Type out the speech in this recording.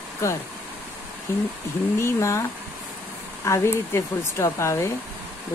કર. હિન્દીમાં આવી રીતે ફૂલ સ્ટોપ આવે.